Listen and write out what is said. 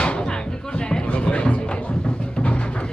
Tak, tylko że...